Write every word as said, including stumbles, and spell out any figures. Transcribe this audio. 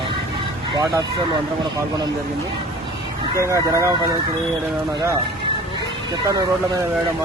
Ward ఆఫీసర్లు అందరం కూడా పాల్గొనడం జరిగింది. ముఖ్యంగా జనగామ ప్రజలకు తెలియజేయడం, చెత్తను రోడ్ల మీద వేయడం.